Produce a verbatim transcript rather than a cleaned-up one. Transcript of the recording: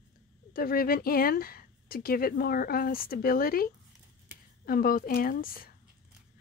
the ribbon in to give it more uh, stability on both ends.